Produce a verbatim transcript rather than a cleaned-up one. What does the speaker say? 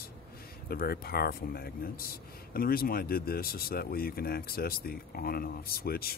They're very powerful magnets. And the reason why I did this is so that way you can access the on and off switch.